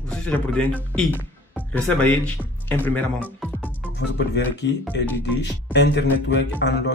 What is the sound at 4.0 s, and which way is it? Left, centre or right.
Speech, left.